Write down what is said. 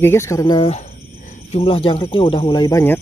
Oke guys, karena jumlah jangkriknya udah mulai banyak.